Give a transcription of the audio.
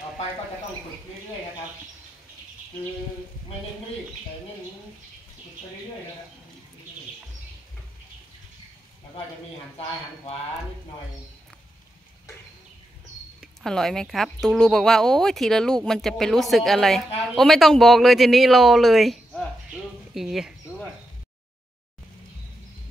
ต่อไปก็จะต้องฝึกเรื่อยๆนะครับ คือไม่เน้นรีบแต่เน้นฝึกไปเรื่อยๆนะครับ แล้วก็จะมีหันซ้ายหันขวานิดหน่อย อร่อยไหมครับ ตูลูบอกว่าโอ้ยทีละลูกมันจะไปรู้สึกอะไร โอ้ไม่ต้องบอกเลยทีนี้รอเลย อี ดูไหม